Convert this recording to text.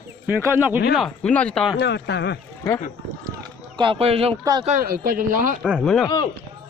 Koj noj kuv tsis noj, kuv noj tsis tas. Koj zoo, koj zoo zoo.